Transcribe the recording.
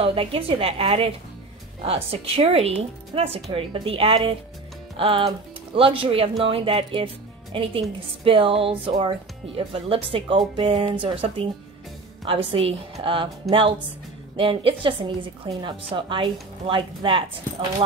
So that gives you that added security, not security, but the added luxury of knowing that if anything spills or if a lipstick opens or something obviously melts, then it's just an easy cleanup. So I like that a lot.